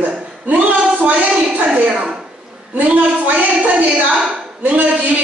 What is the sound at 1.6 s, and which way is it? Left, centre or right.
Speech, right.